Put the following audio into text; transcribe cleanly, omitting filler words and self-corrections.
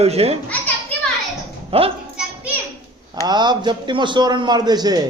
છે. હા, આ ઝપટીમાં 100 રન માર દેશે.